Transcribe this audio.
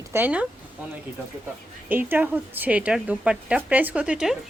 তাই না? অনেক এটা। এইটা হচ্ছে এটার দোপাট্টা। প্রাইস কত এটা?